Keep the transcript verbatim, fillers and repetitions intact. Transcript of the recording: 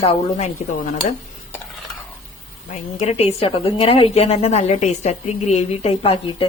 ഉണ്ടാവുള്ളൂ എന്നാണ് എനിക്ക് തോന്നണത്. ഭയങ്കര ടേസ്റ്റ് കേട്ടോ. ഇതിങ്ങനെ കഴിക്കാൻ തന്നെ നല്ല ടേസ്റ്റ്. അത്തിരി ഗ്രേവി ടൈപ്പ് ആക്കിയിട്ട്.